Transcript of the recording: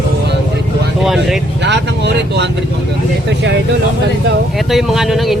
200, 200. Lahat ng ori, 200 mga. Ito siya, idol, oh, ganda oh. Ito yung mga ano ng